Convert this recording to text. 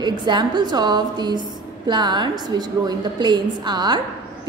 Examples of these plants which grow in the plains are